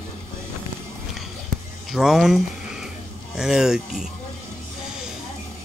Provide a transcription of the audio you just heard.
Drone Energy.